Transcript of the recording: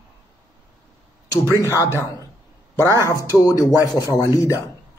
to bring her down. But I have told the wife of our leader.